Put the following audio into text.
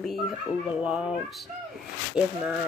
Vlogs. If not,